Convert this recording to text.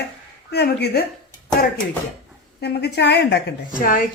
നമുക്കിത് ഇറക്കി വെക്കാം. നമുക്ക് ചായ ഉണ്ടാക്കണ്ടേ? ചായ.